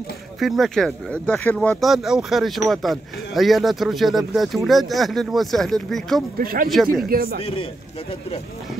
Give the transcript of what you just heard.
في المكان داخل الوطن أو خارج الوطن، عيالات رجال بنات ولاد، أهلا وسهلا بكم جميعا. 3 دراهم.